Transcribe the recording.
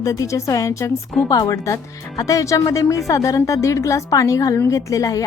पद्धतीचे soya chunks खूप आवडतात. आता याच्यामध्ये मी साधारणतः 1.5 ग्लास पाणी घालून घेतलेलं आहे.